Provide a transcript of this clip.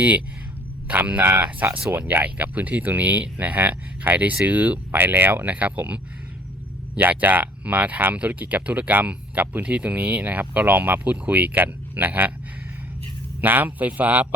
ที่ ทำนาซะส่วนใหญ่กับพื้นที่ตรงนี้นะฮะใครได้ซื้อไปแล้วนะครับผม อยากจะมาทำธุรกิจกับธุรกรรมกับพื้นที่ตรงนี้นะครับ ก็ลองมาพูดคุยกันนะฮะ น้ำไฟฟ้า